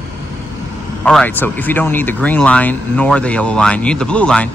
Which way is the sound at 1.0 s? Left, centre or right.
Centre.